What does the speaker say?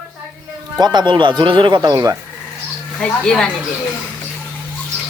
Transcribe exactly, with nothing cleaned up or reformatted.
কথা বলবা, জোরে জোরে কথা বলবা। খাই বানিয়ে।